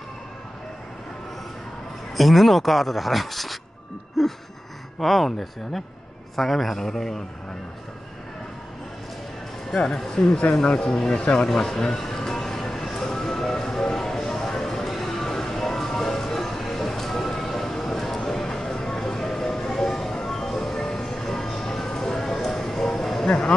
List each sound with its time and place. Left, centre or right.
2.1 s speech: centre
4.2 s gasp: centre
4.9 s a man's voice: centre
9.8 s a man's voice: centre
12.4 s music: centre
22.5 s a sound: centre